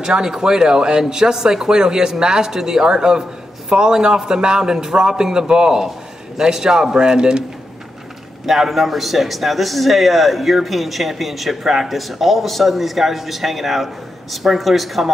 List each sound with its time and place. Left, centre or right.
0.0 s speech: centre
8.5 s a man's voice: centre